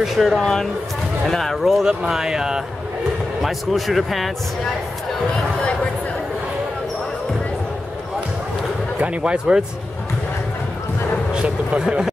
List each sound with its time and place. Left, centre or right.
0.0 s speech: centre
0.4 s speech: centre
1.9 s speech: centre
3.4 s speech: centre
9.0 s speech: right
11.3 s vehicle: centre